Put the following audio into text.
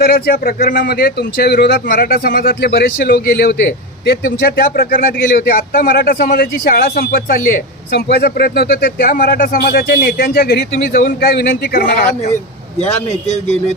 तरच या प्रकरणामध्ये तुमच्या विरोधात मराठा समाजातले बरेचसे लोक गेले होते, ते तुमच्या त्या प्रकरणात गेले होते. आत्ता मराठा समाजाची शाळा संपत चालली आहे, संपवायचा प्रयत्न होतो, तर त्या मराठा समाजाच्या नेत्यांच्या घरी तुम्ही जाऊन काय विनंती करणार आहात का? ज्या नेते गेले.